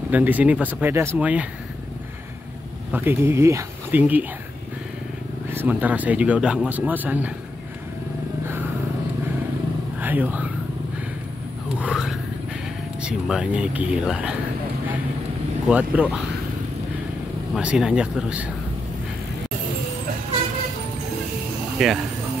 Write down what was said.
Dan di sini pas sepeda semuanya pakai gigi tinggi. Sementara saya juga udah ngos-ngosan. Ayo. Simbanya gila. Kuat bro. Masih nanjak terus. Ya.